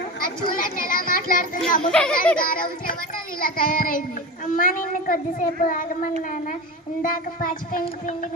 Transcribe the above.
అది చూడండి ఎలా మాట్లాడుతున్నా. ముసలిదాని గారవు చేయబట్టి అది ఇలా తయారైంది. అమ్మా, నిన్ను కొద్దిసేపు ఆగమన్నానా? ఇందాక పాచిపోయిన పిండి.